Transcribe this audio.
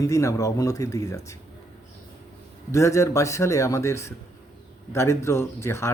দিন আমরা অবনতির দিকে যাচ্ছি। 2022 সালে আমাদের দারিদ্র যে হার।